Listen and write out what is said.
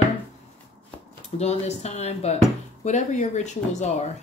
During this time, but whatever your rituals are,